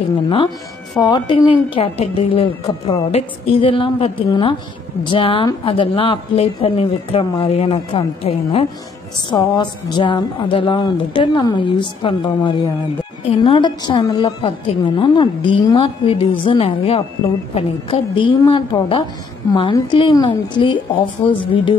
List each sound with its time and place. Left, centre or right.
0.9 s a woman's voice: centre